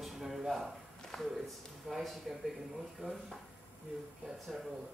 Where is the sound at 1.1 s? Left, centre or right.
Centre.